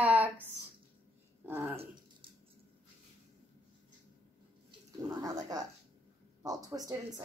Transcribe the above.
I don't know how that got all twisted inside.